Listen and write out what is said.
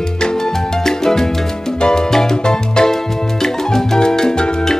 (no speech)